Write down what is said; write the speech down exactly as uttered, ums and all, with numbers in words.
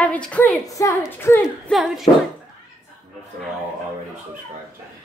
Savage Clan, Savage Clan, Savage Clan. What if they're all already subscribed to me?